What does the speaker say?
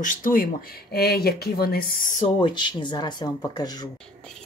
Куштуємо. Які вони сочні. Зараз я вам покажу. Дивіться.